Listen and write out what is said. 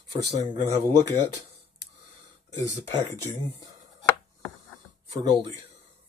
First thing we're going to have a look at is the packaging for Goldie.